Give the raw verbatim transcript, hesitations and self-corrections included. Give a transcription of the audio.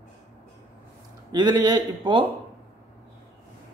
இதுலேயே இப்போது.